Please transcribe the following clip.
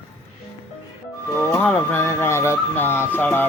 તો હાલો ફ્રેન્ડ, રાતના 8:30.